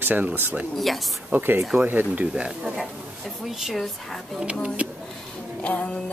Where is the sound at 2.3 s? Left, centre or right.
Centre.